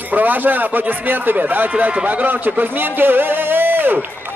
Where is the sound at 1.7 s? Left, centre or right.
Right.